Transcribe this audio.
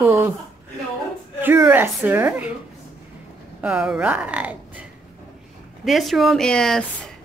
Dresser. All right. This room is